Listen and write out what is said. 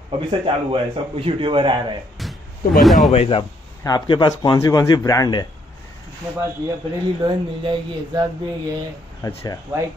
अभी से चालू हुआ है, सब यूट्यूबर आ रहे हैं। तो बताओ भाई साहब, आपके पास कौन सी कौन सी ब्रांड है? अपने पास भैया बरेली लोहन मिल जाएगी, एजाज बेग है। अच्छा। वाइट।